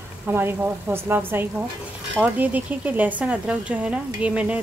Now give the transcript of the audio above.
हमारी हौसला अफजाई हो। और ये देखिए कि लहसुन अदरक जो है ना, ये मैंने